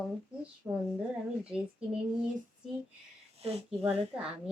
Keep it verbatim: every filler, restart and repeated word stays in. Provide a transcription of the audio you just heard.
কি সুন্দর আমি ড্রেস কিনে নিয়ে এসেছি। তো কী বলো তো, আমি।